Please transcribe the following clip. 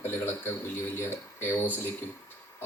കല്ലുകളൊക്കെ വലിയ വലിയ കെയോസിലേക്കും.